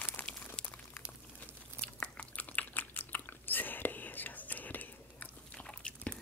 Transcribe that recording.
Cereja, cereja.